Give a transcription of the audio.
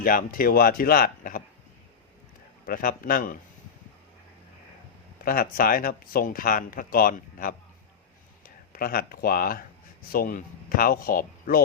ยามเทวาธิราชนะครับ ประทับนั่ง พระหัตถ์ซ้ายนะครับ ทรงทานพระกรนะครับ พระหัตถ์ขวาทรงเท้าขอบโล่